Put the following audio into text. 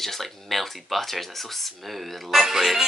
Just like melted butter, isn't it? So smooth and lovely.